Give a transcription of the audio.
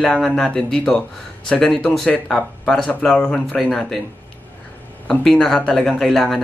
Kailangan natin dito sa ganitong setup para sa flower horn fry natin, ang pinaka talagang kailangan.